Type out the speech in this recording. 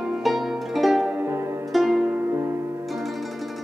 (no speech)